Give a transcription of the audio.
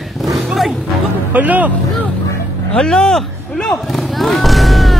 Ay! Hala! Hala! Hala!